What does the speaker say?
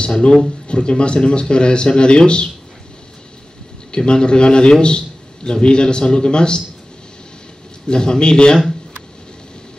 Salud, ¿por qué más tenemos que agradecerle a Dios? ¿Qué más nos regala Dios? La vida, la salud, ¿qué más? La familia.